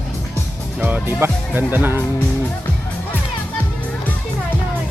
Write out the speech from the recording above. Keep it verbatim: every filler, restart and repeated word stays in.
Oh, di ba? Ganda ng.